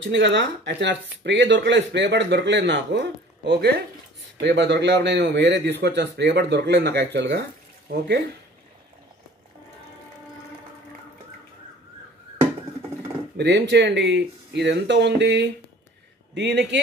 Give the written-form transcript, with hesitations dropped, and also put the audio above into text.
వచ్చింది కదా. అయితే నాకు స్ప్రే దొరకలేదు, స్ప్రే బాటిల్ దొరకలేదు నాకు. Okay, spray bottle దొరకలేదు, నేను వేరే తీసుకొచ్చాను. స్ప్రే బాటిల్ దొరకలేదు నాకు యాక్చువల్గా. ఓకే, మీరు ఏం చేయండి, ఇది ఎంత ఉంది దీనికి.